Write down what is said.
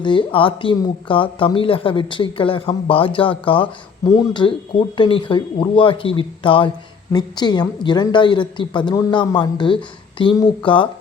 அதிமுக, தமிழக வெற்றிக்கழகம், பாஜக மூன்று கூட்டணிகள் உருவாகிவிட்டால் நிச்சயம் 2011ஆம் ஆண்டு திமுக.